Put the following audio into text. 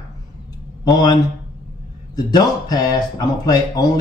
On the don't pass, I'm gonna play only.